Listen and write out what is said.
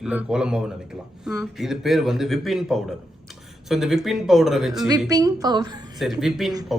இல்ல கோலமாவு நினைக்கலாம். இது பேர் வந்து whipping powder. So இந்த விப்பிங் பவுடரை வச்சு விப்பிங் பவுடர். சரி, விப்பிங்.